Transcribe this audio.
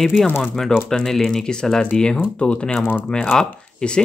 भी अमाउंट में डॉक्टर ने लेने की सलाह दिए हो तो उतने अमाउंट में आप इसे।